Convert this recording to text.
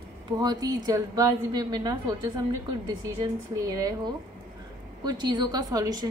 बहुत ही जल्दबाजी में बिना सोचे समझे कुछ डिसीजंस ले रहे हो, कुछ चीज़ों का सॉल्यूशन।